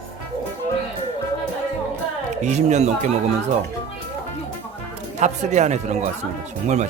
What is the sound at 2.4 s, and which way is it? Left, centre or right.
Speech, right.